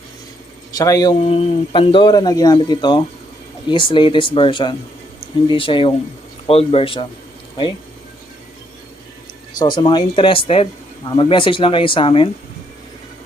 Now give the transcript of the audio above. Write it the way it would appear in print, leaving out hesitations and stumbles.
Tsaka yung Pandora na ginamit ito is latest version. Hindi siya yung old version. Okay? So sa mga interested, mag-message lang kayo sa amin.